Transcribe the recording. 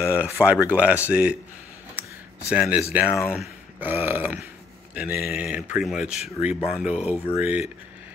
Fiberglass it, sand this down, and then pretty much rebondo over it.